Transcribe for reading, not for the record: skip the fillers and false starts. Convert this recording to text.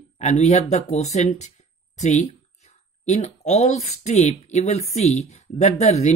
and we have the quotient 3. In all step you will see that the